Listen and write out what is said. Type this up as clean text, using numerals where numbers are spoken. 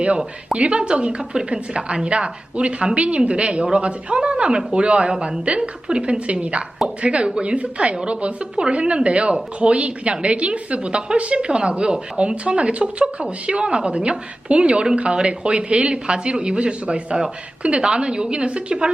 일반적인 카프리 팬츠가 아니라 우리 담비님들의 여러 가지 편안함을 고려하여 만든 카프리 팬츠입니다. 제가 이거 인스타에 여러 번 스포를 했는데요. 거의 그냥 레깅스보다 훨씬 편하고요. 엄청나게 촉촉하고 시원하거든요. 봄, 여름, 가을에 거의 데일리 바지로 입으실 수가 있어요. 근데 나는 여기는 스킵.